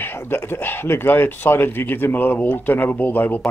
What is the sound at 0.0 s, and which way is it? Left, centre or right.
Speech, left.